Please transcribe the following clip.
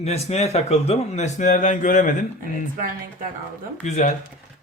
Nesneye takıldım. Nesnelerden göremedim. Evet, ben renkten aldım. Güzel.